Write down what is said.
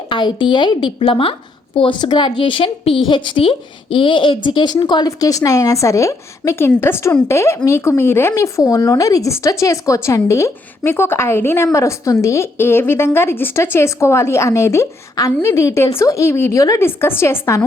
ITI, diploma, post graduation, PhD, ఏ education qualification అయినా సరే మీకు ఇంట్రెస్ట్ ఉంటే మీకు మీరే మీ ఫోన్లోనే రిజిస్టర్ చేసుకోవచ్చండి. మీకు ఒక ఐడి నెంబర్ వస్తుంది. ఏ విధంగా రిజిస్టర్ చేసుకోవాలి అనేది అన్ని డీటెయిల్స్ ఈ వీడియోలో డిస్కస్ చేస్తాను.